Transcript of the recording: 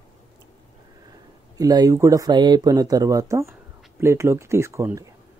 ఇలా ఇవి కూడా ఫ్రై అయిపోయిన తర్వాత ప్లేట్లోకి తీసుకోండి.